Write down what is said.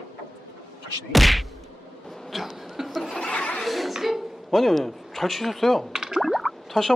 잘 치네. 자. 아니요, 아니요. 잘 치셨어요. 다시.